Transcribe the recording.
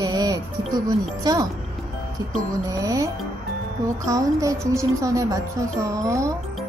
뒷부분 있죠? 뒷부분에 요 가운데 중심선에 맞춰서.